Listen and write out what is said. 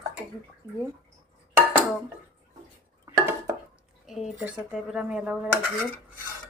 খুবই ইয়ে। তো এইটার সাথে এবার আমি aloe vera gel.